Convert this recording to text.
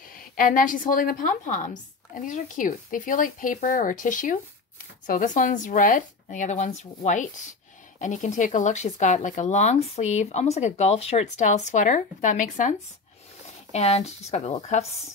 And then she's holding the pom-poms. And these are cute. They feel like paper or tissue. So this one's red and the other one's white. And you can take a look. She's got like a long sleeve, almost like a golf shirt style sweater, if that makes sense. And she's got the little cuffs.